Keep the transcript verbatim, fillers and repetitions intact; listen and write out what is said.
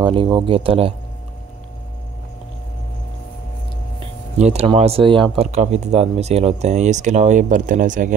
वाली वो केतल है। ये थर्मास यहाँ पर काफ़ी तादाद में सेल होते हैं। इसके अलावा ये बर्तन है।